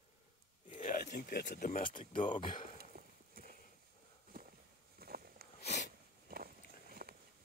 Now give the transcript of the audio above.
Yeah, I think that's a domestic dog.